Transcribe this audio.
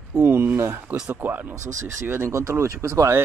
Questo qua, non so se si vede in controluce, questo qua è